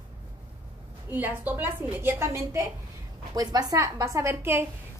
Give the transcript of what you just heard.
Y las doblas inmediatamente, pues vas a ver que